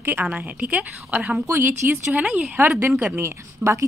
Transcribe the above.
के आना है, ठीक है। और हमको ये चीज़ जो है ना ये हर दिन करनी है, बाकी।